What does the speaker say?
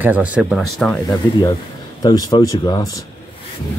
As I said when I started that video, those photographs.